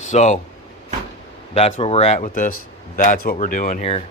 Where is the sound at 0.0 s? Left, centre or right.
Left.